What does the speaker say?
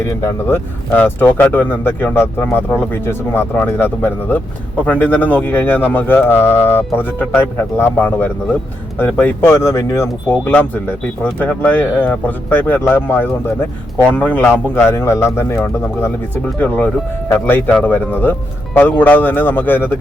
Variant ആണത്. സ്റ്റോക്കായിട്ട് വരുന്ന എന്തൊക്കെയുണ്ടോ അത്ര മാത്രമുള്ള ഫീച്ചേഴ്സുകൾ മാത്രമാണ് ഇതിനകത്തും വരുന്നത്. അപ്പോൾ ഫ്രണ്ടിൽ തന്നെ നോക്കിക്കഴിഞ്ഞാൽ നമുക്ക് projector type head ലാമ്പാണ് വരുന്നത്. അതിനിപ്പോൾ വരുന്ന വെന്യൂ നമുക്ക് ഫോഗ് ലാംപ്സ് ഇല്ല. ഇപ്പോൾ ഈ projector type head lamp ആയതുകൊണ്ട് തന്നെ കോർണറിംഗ് ലാമ്പും കാര്യങ്ങളെല്ലാം തന്നെയുണ്ട്. നമുക്ക് നല്ല വിസിബിലിറ്റി ഉള്ള ഒരു ഹെഡ്ലൈറ്റ് ആണ് വരുന്നത്. അപ്പോൾ അതുകൂടാതെ തന്നെ നമുക്ക് അതിനകത്ത്